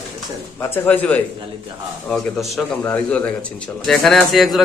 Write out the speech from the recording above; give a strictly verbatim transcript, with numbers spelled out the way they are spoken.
বাচ্চা খাওয়াইছে ভাই। ওকে দর্শক, আমরা আরেক জোড়া দেখাচ্ছি ইনশাআল্লাহ। এখানে আছে এক জোড়া।